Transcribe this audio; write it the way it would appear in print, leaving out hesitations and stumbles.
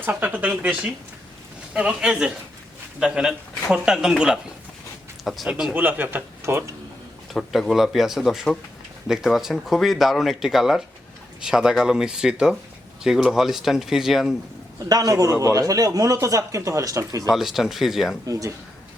ছাপটা একটু দেখেন বেশি, এবং এই যে দেখেন এর ঠোঁটটা একদম গোলাপি। একদম গোলাপি একটা ঠোঁট। ঠোঁটটা গোলাপি আছে দর্শক দেখতে পাচ্ছেন, খুবই দারুণ একটি কালার, সাদা কালো মিশ্রিত, যেগুলো হলস্টাইন ফ্রিজিয়ান ডানো গরু বলে। আসলে মূলত জাত কিন্তু হলস্টাইন ফ্রিজিয়ান। Holstein Friesian. জি।